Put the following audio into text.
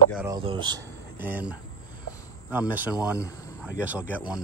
I got all those in. I'm missing one. I guess I'll get one.